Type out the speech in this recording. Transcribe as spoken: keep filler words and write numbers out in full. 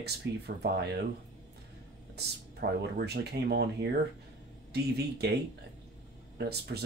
X P for Vaio. That's probably what originally came on here. D V gate. That's presumably